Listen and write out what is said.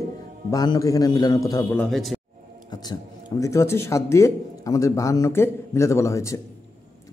52কে এখানে মিলানোর কথা বলা হয়েছে। আচ্ছা, আমরা দেখতে পাচ্ছি 7 দিয়ে আমাদের 52কে মিলাতে বলা হয়েছে।